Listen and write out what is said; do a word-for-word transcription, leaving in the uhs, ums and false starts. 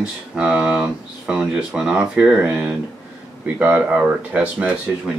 Um, this phone just went off here, and we got our test message when.